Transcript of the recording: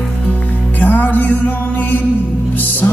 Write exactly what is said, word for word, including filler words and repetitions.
God, you don't need me.